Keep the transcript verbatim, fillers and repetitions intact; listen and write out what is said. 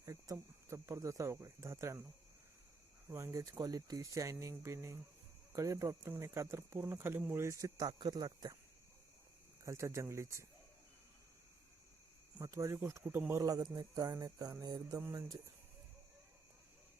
एकदम जबरदस्त आहे दहा त्र्याण्णव. वांग्याची quality, shining binning, कळी ड्रॉपिंग नाही का तर पूर्ण खाली मुळीची ताकद लागत्या खालच्या जंगलीची. महत्त्वाची गोष्ट, कुठं मर लागत नाही, काय नाही, काय नाही, एकदम म्हणजे.